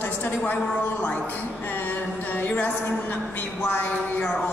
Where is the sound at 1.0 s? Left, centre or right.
Left.